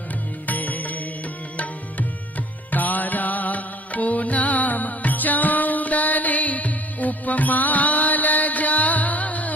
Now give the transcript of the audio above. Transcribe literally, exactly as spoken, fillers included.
રે. તારા પૂનમ ચૌદની ઉપમા.